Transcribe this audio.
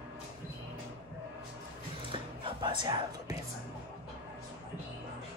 Rapaziada, tô pensando em colocar mais uma aqui embaixo.